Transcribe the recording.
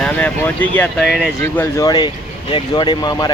અમે પહોંચી ગયા ત્રણે જીગલ જોડી. એક જોડીમાં અમારે.